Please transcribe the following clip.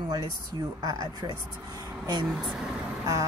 Whilst you are at rest. And